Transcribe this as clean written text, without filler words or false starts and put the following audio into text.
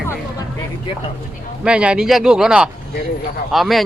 47ครับ แม่ใหญ่นี่แยกลูกแล้วเนาะ แยกลูกแล้วครับ อ๋อแม่